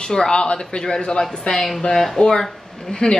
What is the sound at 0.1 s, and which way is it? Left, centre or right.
Speech, left.